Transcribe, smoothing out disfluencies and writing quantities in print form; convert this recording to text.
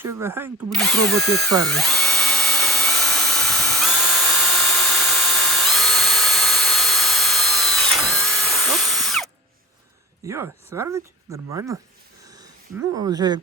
Ще легенько буду пробувати, як сверлить. Оп. Йо, сверлить нормально. Ну, а вже як.